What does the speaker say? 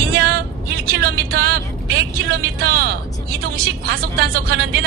인역 1km 앞 100km 이동식 과속 단속하는 데는.